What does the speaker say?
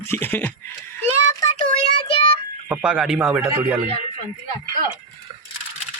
પપ્પા ગાડીમાં આવે બેટા, તોડી આલે. શાંતિ રાખ.